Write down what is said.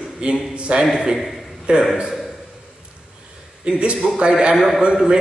in scientific terms. In this book, I am not going to